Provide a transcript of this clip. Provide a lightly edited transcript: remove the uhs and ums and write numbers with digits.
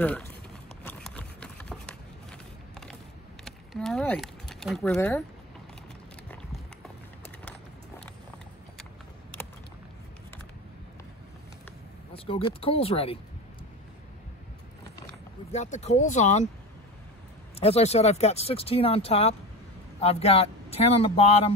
Dirt. All right, I think we're there. Let's go get the coals ready. We've got the coals on. As I said, I've got 16 on top. I've got 10 on the bottom.